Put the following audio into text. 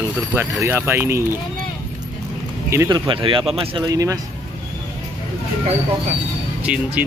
Terbuat dari apa ini? Ini terbuat dari apa, Mas, kalau ini, Mas? Cincin kayu koka. Cincin.